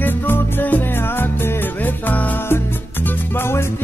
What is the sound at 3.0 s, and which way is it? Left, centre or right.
Music, left.